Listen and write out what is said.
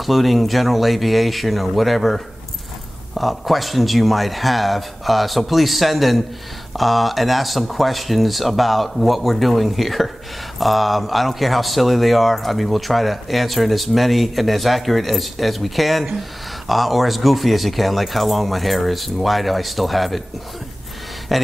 Including general aviation or whatever questions you might have. So please send in and ask some questions about what we're doing here. I don't care how silly they are. I mean, we'll try to answer in as many and as accurate as we can, or as goofy as you can, like how long my hair is and why do I still have it.